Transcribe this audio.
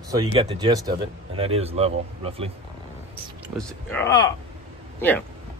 So you got the gist of it, and that is level, roughly. Let's see. Yeah.